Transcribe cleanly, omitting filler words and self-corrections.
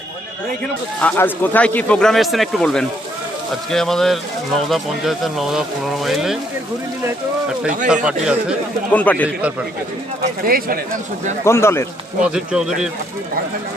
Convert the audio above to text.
আজ কোথায় কি প্রোগ্রামে এসেছেন একটু বলবেন? আজকে আমাদের নওদা পঞ্চায়েতের নওদা 15 মাইলে একটা ইফতার পার্টি আছে। কোন পার্টি? ইফতার পার্টি। কোন দলের? অধীর চৌধুরীর।